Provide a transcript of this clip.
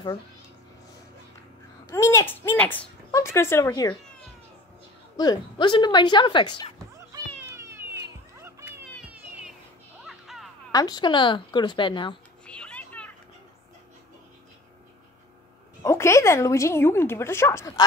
Me next, me next. I'm just gonna sit over here. Listen to my sound effects. I'm just gonna go to bed now. Okay then, Luigi, you can give it a shot.